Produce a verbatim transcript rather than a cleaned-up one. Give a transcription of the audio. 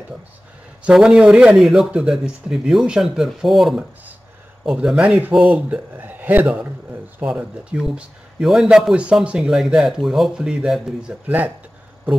So when you really look to the distribution performance of the manifold header as far as the tubes, you end up with something like that. We hopefully that there is a flat.